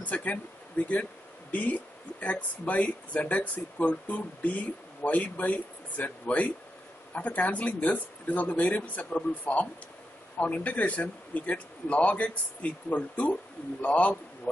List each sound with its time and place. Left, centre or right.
0.0 s speech: left
1.5 s a man's voice: left